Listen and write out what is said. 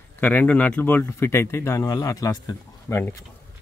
ఇక్కడ రెండు నట్లు బోల్ట్లు ఫిట్ అవుతాయి, దానివల్ల అట్లా వస్తుంది బండికి.